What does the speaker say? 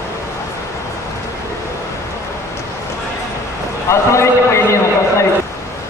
Остановите поединок, остановите.